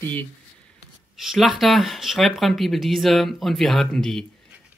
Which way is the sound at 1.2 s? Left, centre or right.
Centre.